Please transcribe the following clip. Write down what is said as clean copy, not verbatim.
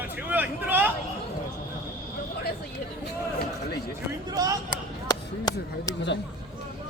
재호야 힘들어? 갈래 이제? 재호 힘들어? 슬슬 가야 되긴 해.